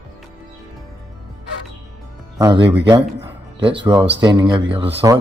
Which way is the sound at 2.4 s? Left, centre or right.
Centre.